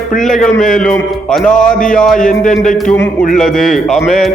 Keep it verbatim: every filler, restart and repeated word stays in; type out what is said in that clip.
பிள்ளைகள் மேலும் அனாதியாய் என்றென்றைக்கும் உள்ளது. ஆமென்.